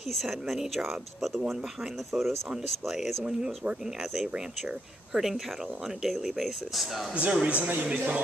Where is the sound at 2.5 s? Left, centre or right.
Centre.